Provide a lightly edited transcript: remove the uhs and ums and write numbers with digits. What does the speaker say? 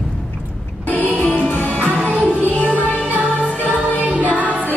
I can hear my thoughts going.